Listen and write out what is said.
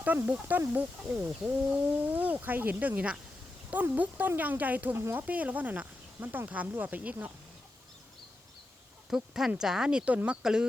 ต้นบุก ต้นบุก โอ้โห ใครเห็นเรื่องนี้นะ ต้นบุกต้นอย่างใหญ่ท่วมหัวเป้แล้ววะนั่นน่ะ มันต้องข้ามรั้วไปอีกเนาะ ทุกท่านจ๋า นี่ต้นมะเกลื